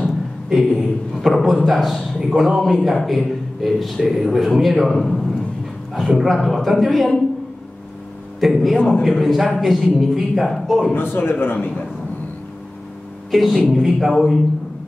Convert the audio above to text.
Propuestas económicas que se resumieron hace un rato bastante bien, tendríamos que pensar qué significa hoy. No solo económicas. ¿Qué significa hoy?